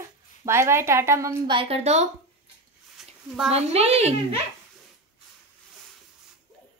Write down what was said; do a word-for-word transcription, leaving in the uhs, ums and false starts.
Bye bye tata mummy, bye कर दो mummy.